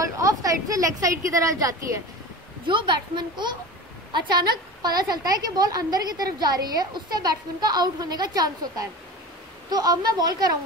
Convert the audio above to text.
Of side से leg side की तरफ जाती है। जो बैट्समैन को अचानक पता चलता है कि बॉल अंदर की तरफ जा रही है, उससे बैट्समैन का आउट होने का चांस होता है। तो अब मैं बॉल कराऊंगा।